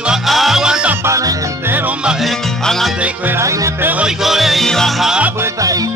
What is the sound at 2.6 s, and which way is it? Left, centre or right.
Music, centre.